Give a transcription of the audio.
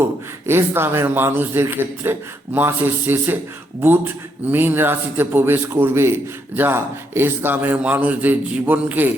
S নামের মানুষদের ক্ষেত্রে মাসের শেষে বুধ মীন রাশিতে প্রবেশ করবে, যা এস নামের মানুষদের জীবনকে।